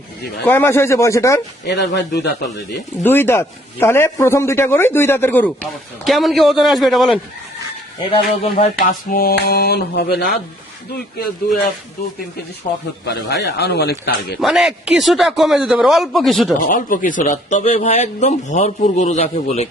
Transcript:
জি ভাই। কয় মাস হয়েছে বয়স এটার? এটার ভাই দুই দাঁত অলরেডি। দুই দাঁত। তাহলে প্রথম দুইটা গরুই দুই দাঁতের গরু। অবশ্যই। কেমন কি ওজন আসবে এটা বলেন? এটার ওজন ভাই 5 মণ হবে না, 2-3 কেজি শর্ট হতে পারে ভাই, আনুমানিক টার্গেট। মানে কিছুটা কমে যেতে পারে, অল্প কিছুটা। অল্প কিছুটা, তবে ভাই একদম ভরপুর গরু যাকে বলে।